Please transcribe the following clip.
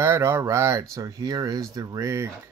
Alright, so here is the rig.